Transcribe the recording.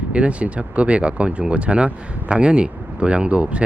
이런 신차급에 가까운 중고차는 당연히 도장도 없어야.